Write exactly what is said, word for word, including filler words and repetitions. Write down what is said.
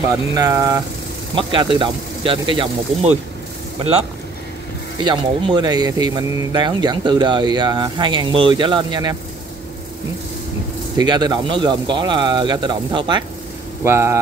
Bệnh uh, mất ga tự động trên cái dòng một bốn mươi bên lớp. Cái dòng một bốn mươi này thì mình đang hướng dẫn từ đời uh, hai nghìn mười trở lên nha anh em. Thì ga tự động nó gồm có là ga tự động thao tác và.